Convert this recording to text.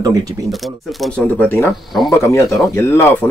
128 GB. இந்த phone phones வந்து பார்த்தீங்கன்னா ரொம்ப கம்மியாக தரும். எல்லா ஃபோனும்.